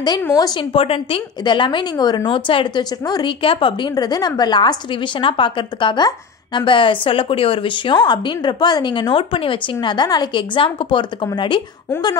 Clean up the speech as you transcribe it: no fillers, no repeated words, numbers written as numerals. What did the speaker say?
Then most important thing, இதெல்லாமே நீங்கள் ஒரு நோட்ஸாக எடுத்து வச்சுக்கணும். ரீகேப் அப்படின்றது நம்ம லாஸ்ட் ரிவிஷனாக பார்க்கறதுக்காக நம்ம சொல்லக்கூடிய ஒரு விஷயம். அப்படின்றப்போ அதை நீங்கள் நோட் பண்ணி வச்சிங்கன்னா தான் நாளைக்கு எக்ஸாமுக்கு போகிறதுக்கு முன்னாடி உங்கள்